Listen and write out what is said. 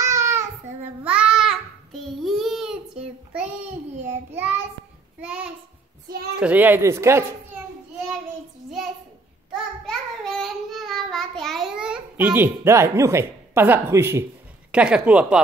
Раз, два, три, четыре, пять, шесть, семь, Скажи, я иду искать. 8, 9, 10. Тот первый виноват, я иду искать. Иди, давай, нюхай, по запаху ищи. Как акула плавает.